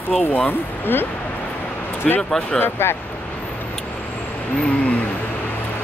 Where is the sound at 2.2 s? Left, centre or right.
Centre.